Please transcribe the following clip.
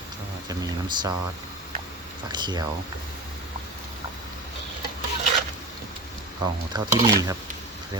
ก็จะมีน้ำซอส ฝาเขียว เอาเท่าที่มีครับเรียก